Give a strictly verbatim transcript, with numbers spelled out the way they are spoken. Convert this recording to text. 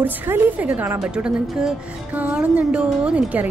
Burj ഖലീഫയൊക്കെ കാണാൻ പറ്റും കേട്ടോ. നിങ്ങൾക്ക് കാണുന്നുണ്ടോ എന്ന് എനിക്കറിയില്ല.